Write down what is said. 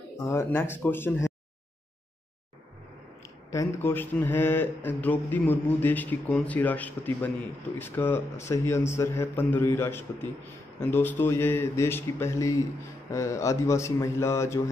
Next question है, 10th question है, द्रौपदी मुर्मू देश की कौन सी राष्ट्रपति बनी? तो इसका सही आंसर है 15वीं राष्ट्रपति। दोस्तों ये देश की पहली आदिवासी महिला जो।